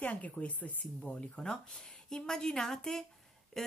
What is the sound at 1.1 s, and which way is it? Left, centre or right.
Speech, centre.